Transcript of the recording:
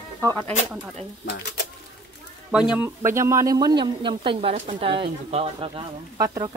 អូអត់អីអូនអត់អី បាទ បើខ្ញុំមកនេះមុនខ្ញុំទិញបាត់ហើយប៉ុន្តែ ខ្ញុំសង្កអត់ត្រូវការបង អត់ត្រូវ។